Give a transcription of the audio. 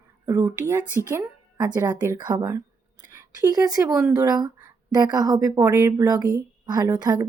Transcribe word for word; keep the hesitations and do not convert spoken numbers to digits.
রুটি আর চিকেন আজ রাতের খাবার। ঠিক আছে বন্ধুরা, দেখা হবে পরের ব্লগে। ভালো থাকবে।